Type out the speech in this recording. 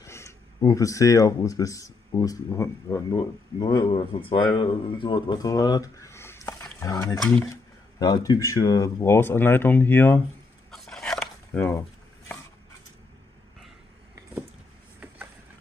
USB-C auf USB 0 oder von 2 oder so, was war das? Ja, eine DIN. Ja, typische Gebrauchsanleitung hier. Ja.